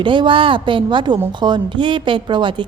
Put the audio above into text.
ได้ว่าเป็นวัตถุมงคลที่เป็นประวัติ